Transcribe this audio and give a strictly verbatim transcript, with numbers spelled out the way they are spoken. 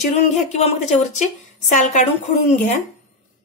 चिरून घ्या किंवा मग त्याच्यावरचे साल काढून खुडून घ्या.